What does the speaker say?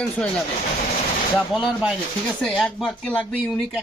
হয়ে যাবে, যা বলার বাইরে, ঠিক আছে? এক বাক্যে লাগবে ইউনিক।